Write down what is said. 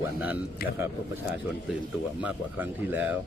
ว่านั้นนะครับประชาชนตื่นตัวมากกว่าครั้งที่แล้ว